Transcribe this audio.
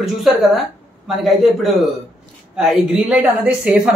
ఇప్పుడు చూసారు కదా, మనకైతే ఇప్పుడు ఈ గ్రీన్ లైట్ అనేది సేఫ్.